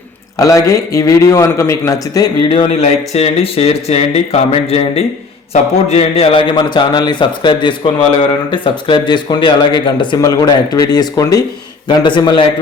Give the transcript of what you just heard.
అలాగే ఈ వీడియో కనుక మీకు నచ్చితే వీడియోని లైక్ చేయండి, షేర్ చేయండి, కామెంట్ చేయండి, సపోర్ట్ చేయండి. అలాగే మన ఛానల్ని సబ్స్క్రైబ్ చేసుకుని వాళ్ళు ఎవరైనా ఉంటే సబ్స్క్రైబ్ చేసుకోండి. అలాగే గంట సింబల్ కూడా యాక్టివేట్ చేసుకోండి. గంట సింబల్ యాక్టివేట్.